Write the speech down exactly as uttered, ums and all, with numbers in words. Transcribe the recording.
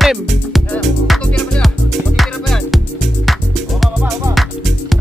M. Tira pa siya. Tira pa yan. Baba, baba, baba.